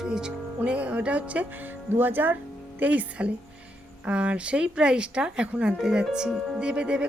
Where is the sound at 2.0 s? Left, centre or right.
Right.